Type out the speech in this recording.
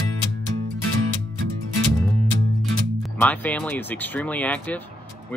My family is extremely active. We